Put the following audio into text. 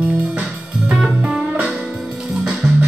(no speech)